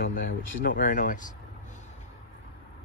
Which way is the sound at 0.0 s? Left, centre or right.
Left.